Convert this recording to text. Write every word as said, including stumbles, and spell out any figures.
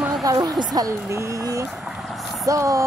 Mga ka-Rosalie. So,